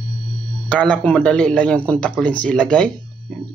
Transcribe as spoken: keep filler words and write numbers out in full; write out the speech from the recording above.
Kala ko madali lang yung contact lens ilagay.